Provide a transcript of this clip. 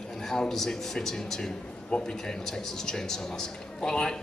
And how does it fit into what became Texas Chainsaw Massacre? Well,